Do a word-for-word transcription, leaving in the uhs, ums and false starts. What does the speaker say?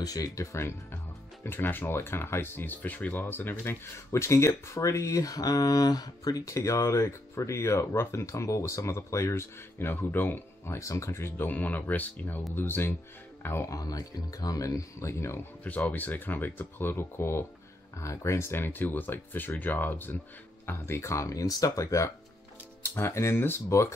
Negotiate different uh, international, like kind of high seas fishery laws and everything, which can get pretty, uh, pretty chaotic, pretty uh, rough and tumble with some of the players, you know, who don't, like, some countries don't want to risk, you know, losing out on like income, and like, you know, there's obviously kind of like the political uh, grandstanding too with like fishery jobs and uh, the economy and stuff like that. Uh, and in this book,